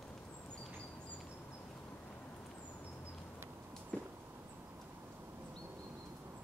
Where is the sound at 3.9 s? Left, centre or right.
Left.